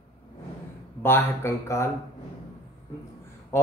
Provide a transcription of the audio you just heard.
बाह्य कंकाल।